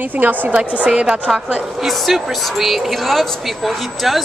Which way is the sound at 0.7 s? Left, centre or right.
Right.